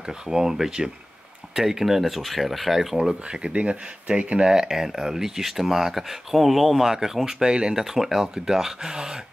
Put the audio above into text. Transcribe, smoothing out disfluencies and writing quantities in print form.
Gewoon een beetje tekenen, net zoals Gerda Geit, gewoon leuke gekke dingen tekenen en liedjes te maken. Gewoon lol maken, gewoon spelen en dat gewoon elke dag.